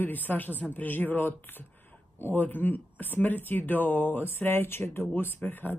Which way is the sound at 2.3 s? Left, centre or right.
Left.